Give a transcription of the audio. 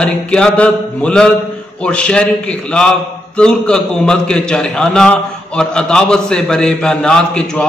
क़यादत, मुल्क और शहरियों के खिलाफ तुर्क हुकूमत के जारहाना और अदावत से भरे बयानात के जवाब।